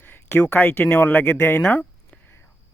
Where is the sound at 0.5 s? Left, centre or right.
Left.